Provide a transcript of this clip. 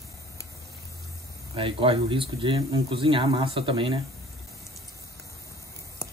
Aí corre o risco de não cozinhar a massa também, né?